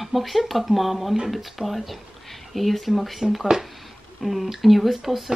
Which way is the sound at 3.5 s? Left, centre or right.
Centre.